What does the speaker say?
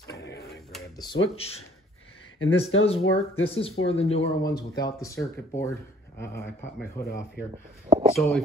And I grab the switch. And this does work. This is for the newer ones without the circuit board. I popped my hood off here. So if